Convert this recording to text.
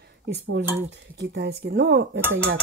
Используют китайский. Но это я.